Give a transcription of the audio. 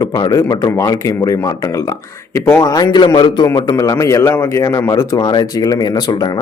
கட்டுப்பாடு மற்றும் வாழ்க்கை முறை மாற்றங்கள் தான். இப்போ ஆங்கில மருத்துவம் மட்டும் இல்லாமல் எல்லா வகையான மருத்துவ ஆராய்ச்சிகளும் என்ன சொல்கிறாங்கன்னா,